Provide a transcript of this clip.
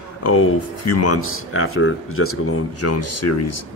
Oh, a few months after the Jessica Jones series.